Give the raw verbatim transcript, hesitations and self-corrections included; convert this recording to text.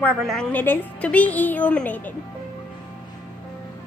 Wherever magnet is, to be eliminated.